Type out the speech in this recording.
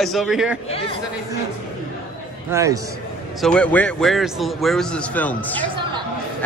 Guys over here? Yeah. Nice. So where was this filmed? Arizona.